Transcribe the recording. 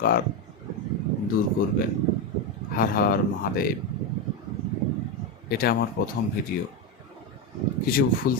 দূর করবেন। হর হর মহাদেব। এটা আমার প্রথম ভিডিও, কিছু ভুল।